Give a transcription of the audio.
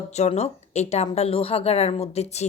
জনক। এটা আমরা লোহাগাড়ার মধ্যে চিনি।